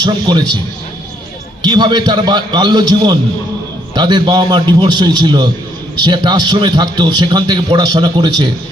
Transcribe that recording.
করেছে, কিভাবে তার বাল্য জীবন, তাদের বাবা মা ডিভোর্স হয়েছিল, সে একটা আশ্রমে থাকতো, সেখান থেকে পড়াশোনা করেছে।